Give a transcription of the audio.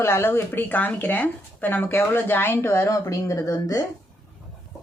அளவு எப்படி காமிக்கிறேன். இப்போ நமக்கு எவ்வளோ ஜாயிண்ட் வரும் அப்படிங்கிறது வந்து.